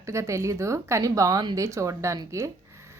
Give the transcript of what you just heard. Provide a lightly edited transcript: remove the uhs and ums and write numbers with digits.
తెలీదు, కానీ బాగుంది చూడడానికి.